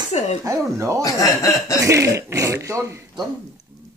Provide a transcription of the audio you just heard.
I don't know. Don't.